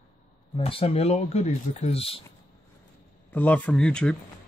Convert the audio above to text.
And they sent me a lot of goodies because the love from YouTube.